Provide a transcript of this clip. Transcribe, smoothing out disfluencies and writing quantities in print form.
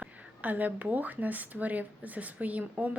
Але Бог нас створив за своїм образом.